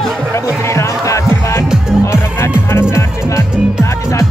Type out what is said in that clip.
प्रभु श्री राम का आशीर्वाद और रघुनाथ जी महाराज का आशीर्वाद, साथ ही साथ।